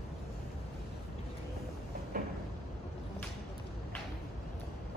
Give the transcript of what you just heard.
(no speech)